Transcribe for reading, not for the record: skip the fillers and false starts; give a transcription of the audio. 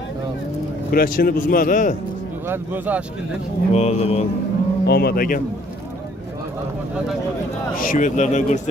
Kurashchini buzmadi, ha? Hali bo'zi ashkildik. Bo'ldi, bo'ldi. Omad aka. Shvedlardan ko'rsa.